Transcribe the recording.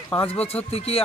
5 বছর থেকে।